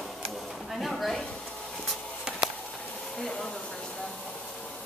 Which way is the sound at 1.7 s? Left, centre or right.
Centre.